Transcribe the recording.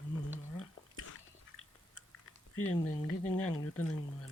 คือจั่งหนึ่ง คือจั่งยังอยู่ตัวหนึ่ง